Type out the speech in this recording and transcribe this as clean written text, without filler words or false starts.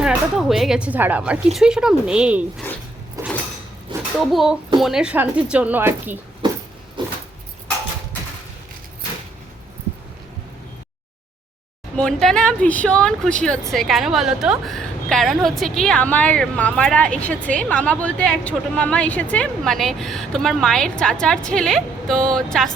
ঝাড়াটা তো হয়ে গেছে ঝাড়া, আমার কিছুই সেরকম নেই, তবুও মনের শান্তির জন্য আর কি। মনটা না ভীষণ খুশি হচ্ছে, কেন বলো তো? কারণ হচ্ছে কি, আমার মামারা এসেছে। মামা বলতে এক ছোট মামা এসেছে, মানে তোমার মায়ের চাচার ছেলে, তো।